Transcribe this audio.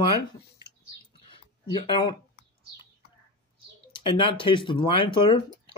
Lime. I not taste the lime flavor.